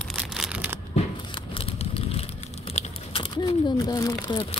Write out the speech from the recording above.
Ang ganda, look at.